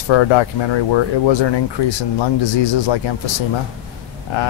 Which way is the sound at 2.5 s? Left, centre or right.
Left.